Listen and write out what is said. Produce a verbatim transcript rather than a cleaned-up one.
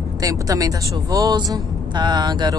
O tempo também tá chuvoso, tá garoando.